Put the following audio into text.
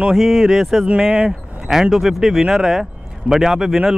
दोनों ही रेसेस में N250 winner है, बट यहाँ पे विनर।